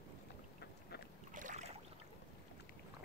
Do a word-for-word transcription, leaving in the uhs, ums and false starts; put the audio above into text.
(no speech)